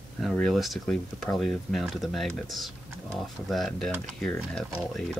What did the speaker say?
Now realistically, we could probably have mounted the magnets off of that and down to here and have all 8